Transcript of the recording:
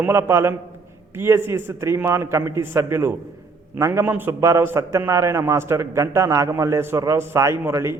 Tummalapalem PSCS త్రీమాన్ committee సభ్యులు నంగమం Subbarao, Satyanarayana master, Ganta Nagamalleswara Rao, Sai Murali,